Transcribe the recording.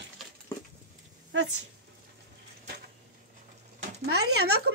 هاتي. مریم، اكو.